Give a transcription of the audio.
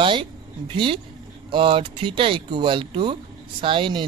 By V or theta equal to sine.